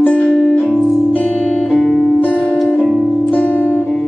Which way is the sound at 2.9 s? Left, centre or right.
Centre.